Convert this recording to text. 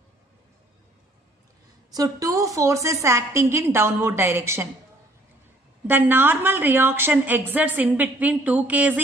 So two forces acting in downward direction. The normal reaction exerts in between 2 kg.